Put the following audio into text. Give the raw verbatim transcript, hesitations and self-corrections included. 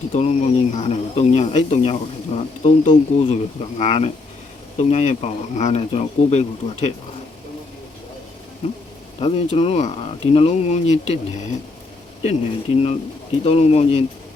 ဒီသုံးလုံးပေါင်းချင်းကိုးနဲ့သုံးညအဲ့သုံးညကိုကျွန်တော်သုံးသုံးကိုးဆိုပြီးတော့ကိုးနဲ့သုံးညရဲ့ပါဝါကိုးနဲ့ကျွန်တော်ကိုးဘိတ်ကိုသူကထည့်သွားနော်ဒါဆိုရင်ကျွန်တော်တို့ကဒီနှစ်လုံးပေါင်းချင်းတစ်နဲ့တစ်နဲ့ဒီဒီသုံးလုံးပေါင်းချင်း။